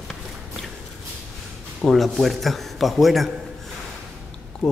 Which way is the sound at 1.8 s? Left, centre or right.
Centre.